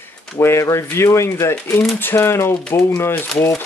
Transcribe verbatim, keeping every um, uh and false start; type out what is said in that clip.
We're reviewing the internal bullnose wall.